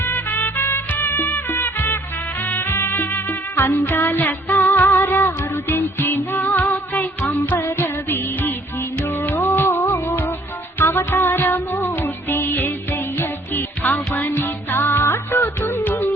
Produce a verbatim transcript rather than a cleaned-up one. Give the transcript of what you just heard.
అందాల తార అరుదెంచి నాకై అంబర వీధిలో అవతారమూర్తి యేసయ్యకి అవని చాటుతున్న.